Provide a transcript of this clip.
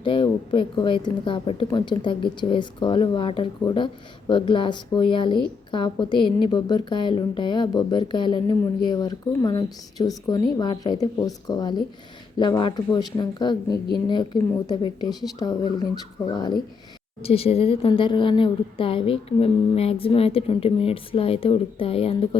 ఉప్పు ఎక్కువ అవుతుంది కాబట్టి కొంచెం తగ్గించి వేసుకోవాలి. వాటర్ కూడా ఒక గ్లాస్ పోయాలి. కాకపోతే ఎన్ని బొబ్బరికాయలు ఉంటాయో ఆ బొబ్బరికాయలన్నీ మునిగే వరకు మనం చూసుకొని వాటర్ అయితే పోసుకోవాలి. ఇలా వాటర్ పోసినాక గిన్నెకి మూత పెట్టేసి స్టవ్ వెలిగించుకోవాలి. చేసేది తొందరగానే ఉడుకుతాయి. మ్యాక్సిమం అయితే 20 మినిట్స్లో అయితే ఉడుకుతాయి. అందుకోసం.